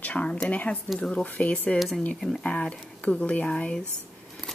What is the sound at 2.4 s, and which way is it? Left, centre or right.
Speech, centre.